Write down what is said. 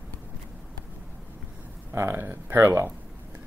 parallel.